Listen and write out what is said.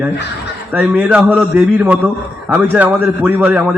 তাই মেয়েরা হলো দেবীর মতো। আমি চাই আমাদের পরিবারে আমাদের।